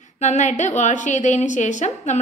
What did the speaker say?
നന്നായിട്ട് വാഷ് ചെയ്തതിന് ശേഷം നമ്മൾ